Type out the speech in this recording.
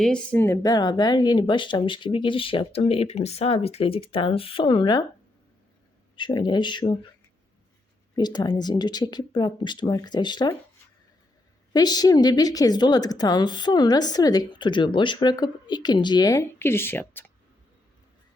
Sizinle beraber yeni başlamış gibi giriş yaptım ve ipimi sabitledikten sonra şöyle şu bir tane zincir çekip bırakmıştım arkadaşlar. Ve şimdi bir kez doladıktan sonra sıradaki kutucuğu boş bırakıp ikinciye giriş yaptım.